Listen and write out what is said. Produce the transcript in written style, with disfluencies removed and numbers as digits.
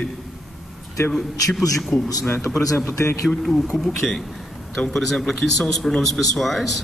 Ter tipos de cubos, né? Então, por exemplo, tem aqui o cubo quem. Então, por exemplo, aqui são os pronomes pessoais.